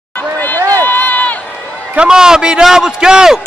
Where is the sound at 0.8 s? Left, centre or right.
Left.